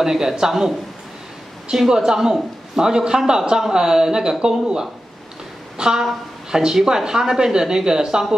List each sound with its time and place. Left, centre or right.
0.0 s a woman's voice: centre